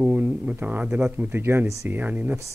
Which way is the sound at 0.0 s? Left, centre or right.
Right.